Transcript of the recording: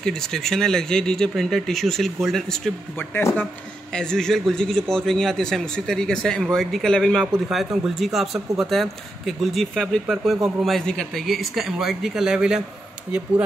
की डिस्क्रिप्शन है। Luxury digital printed tissue silk golden strip dupatta है इसका। एज यूजुअल गुलजी की जो पाउच पैकिंग आती है सेम उसी तरीके से। एम्ब्रॉयडरी का लेवल मैं आपको दिखा देता हूँ। गुलजी का आप सबको पता है कि गुलजी फैब्रिक पर कोई कॉम्प्रोमाइज़ नहीं करता। ये इसका एम्ब्रॉयडरी का लेवल है, ये पूरा।